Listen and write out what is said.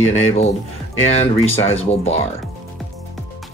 Enabled and resizable bar.